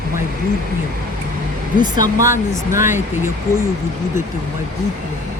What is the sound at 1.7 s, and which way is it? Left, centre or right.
Speech, centre.